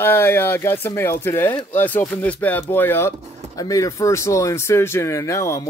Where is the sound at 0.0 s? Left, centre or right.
Centre.